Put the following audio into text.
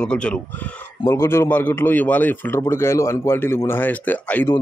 మొలకలచెరువు మార్కెట్లో ఇవాళ ఈ ఫిల్టర్ పొడికాయలు అన్ క్వాలిటీలు మినహాయిస్తే 500.